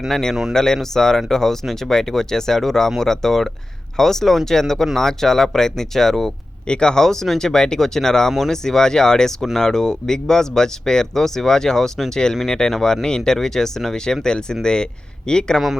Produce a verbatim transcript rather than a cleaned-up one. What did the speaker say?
నేను ఉండలేను సార్ అంటూ హౌస్ నుంచి బయటకు వచ్చేశాడు రాము రాథోడ్. హౌస్లో ఉంచేందుకు నాగ్ చాలా ప్రయత్నించారు. ఇక హౌస్ నుంచి బయటికి వచ్చిన రామును శివాజీ ఆడేసుకున్నాడు. Big boss buzz పేరుతో శివాజీ హౌస్ నుంచి ఎలిమినేట్ అయిన వారిని ఇంటర్వ్యూ చేస్తున్న విషయం తెలిసిందే. ఈ క్రమంలో.